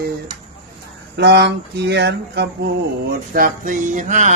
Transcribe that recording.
ลองเขียนคำพูดจากสี่ห้า